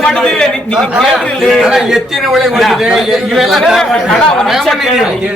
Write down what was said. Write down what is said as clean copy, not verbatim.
ಮಾಡಿದೀವಿ, ನೀವು ಕೇಳ್ರಿ ಇಲ್ಲಿ. ಅಣ್ಣ, ಎತ್ತಿನ ಹೊಳೆ ಹೋಗಿದೆ, ಇವೆಲ್ಲ ಅಣ್ಣ, ಒಂದ್ ನಿಮಿಷ ಕೇಳಿ.